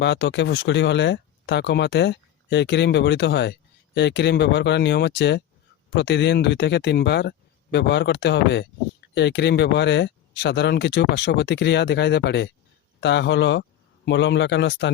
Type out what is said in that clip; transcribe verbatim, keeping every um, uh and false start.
বা ত্বকে ফুসকুড়ি হলে তা কমাতে এই ক্রিম ব্যবহৃত হয়। এই ক্রিম ব্যবহার করার নিয়ম হচ্ছে প্রতিদিন দুই থেকে তিনবার ব্যবহার করতে হবে। এই ক্রিম ব্যবহারে সাধারণ কিছু পার্শ্ব প্রতিক্রিয়া দেখা দিতে পারে, তা হলো মলম লাগানো স্থানে।